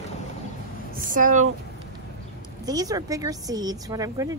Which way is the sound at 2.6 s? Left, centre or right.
Centre.